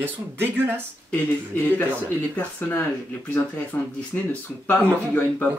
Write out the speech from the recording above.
Et elles sont dégueulasses. Et les personnages les plus intéressants de Disney ne sont pas en figurine pop.